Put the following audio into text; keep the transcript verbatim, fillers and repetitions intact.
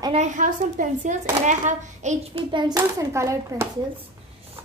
And I have some pencils, and I have H B pencils and colored pencils.